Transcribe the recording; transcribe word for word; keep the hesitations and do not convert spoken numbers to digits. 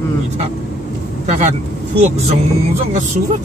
Tha kha khan phuak zawng zawng ka su vek.